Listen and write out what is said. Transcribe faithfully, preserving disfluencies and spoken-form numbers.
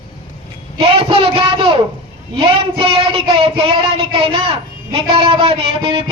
కేసులు కాదు, ఏం చేయడిక చేయడానికైనా వికారాబాద్ ఏబీవీపీ.